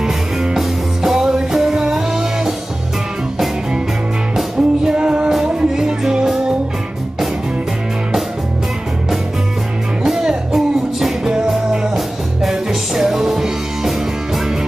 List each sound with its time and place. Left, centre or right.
0.0 s music: centre
4.6 s music: centre
5.8 s music: centre
10.0 s music: centre